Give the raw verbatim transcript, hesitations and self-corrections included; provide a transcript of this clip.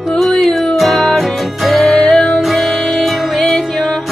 Who you are and fill me with your